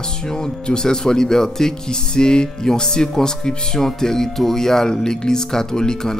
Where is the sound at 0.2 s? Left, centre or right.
Centre.